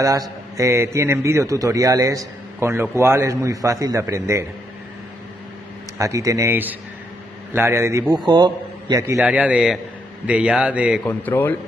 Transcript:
Tienen videotutoriales, con lo cual es muy fácil de aprender. Aquí tenéis el área de dibujo y aquí el área de control.